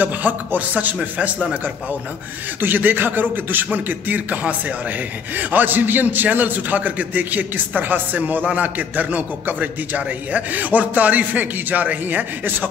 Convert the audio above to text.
जब हक और सच में फैसला न कर पाओ ना, तो ये देखा करो कि दुश्मन के तीर कहां से आ रहे हैं। आज इंडियन चैनल्स उठा करके देखिए किस तरह से मौलाना के धरनों को कवरेज दी जा रही है और तारीफें की जा रही हैं इस।